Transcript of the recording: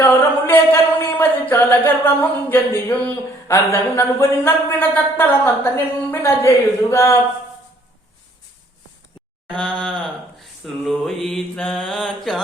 చౌరము లేకను నీ మది చాలా గర్వముం జందియున్ అర్ధగు ననుగొని నవ్విన తత్పరమంత నింబిన చేయుదుగా. లోయిత.